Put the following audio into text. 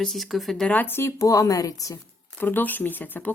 Російської Федерації по Америці впродовж місяця.